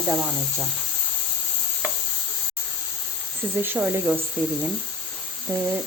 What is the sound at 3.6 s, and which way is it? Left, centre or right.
Speech, right.